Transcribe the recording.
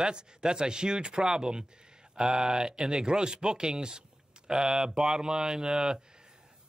That's a huge problem. And the gross bookings, bottom line,